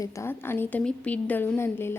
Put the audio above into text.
येतात. आणि इथं मी पीठ दळून आणलेलं.